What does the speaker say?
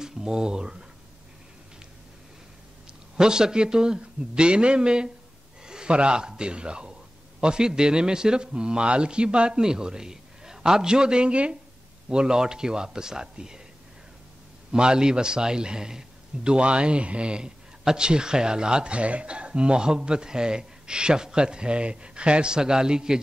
More. हो सके तो देने में फराख दिल रहो। और फिर देने में सिर्फ माल की बात नहीं हो रही, आप जो देंगे वो लौट के वापस आती है। माली वसाइल हैं, दुआएं हैं, अच्छे ख्यालात है, मोहब्बत है, शफ़क़त है, खैर सगाली के।